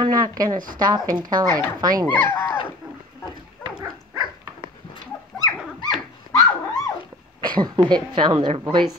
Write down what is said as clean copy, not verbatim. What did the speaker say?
I'm not going to stop until I find her. They found their voice.